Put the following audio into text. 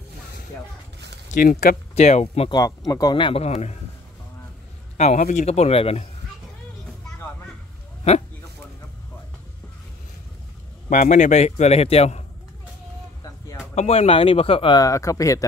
แจ่ว กินกับแจ่วมะกอก มะกอกน้ำบ่เขาเนี่ย เอ้า เฮาไปกินกับป่นอะไรบัดนี้ ยอดมัน ฮะ กินกับป่นกับก้อย มาเมื่อนี้ไปอะไรเฮ็ดแจ่ว ตำแจ่ว เขาบ่แม่นหมากนี่บ่ เขาไปเฮ็ด